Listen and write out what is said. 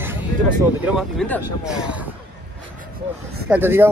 ¿Qué pasó? ¿Te tiró más pimienta? Ya te tiramos.